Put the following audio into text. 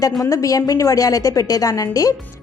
ఇంతకుముందు బియ్యం పిండి వడియాలు అయితే పెట్టేదానండి.